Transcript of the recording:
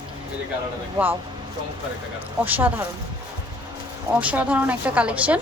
এই যে গারাটা দেখেন। ওয়াও, চমৎকার একটা গারারা। অসাধারণ, অসাধারণ একটা কালেকশন।